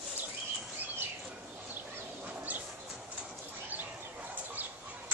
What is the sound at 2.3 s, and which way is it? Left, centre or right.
Bird, right.